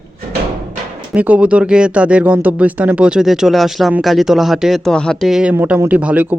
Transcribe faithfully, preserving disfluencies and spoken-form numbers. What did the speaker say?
আমি কবুতরকে তাদের গন্তব্যস্থানে পৌঁছে দিয়ে চলে আসলাম কালীতলা হাটে। তো হাটে মোটামুটি ভালোই।